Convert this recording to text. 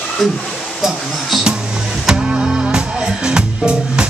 Ooh, fuck.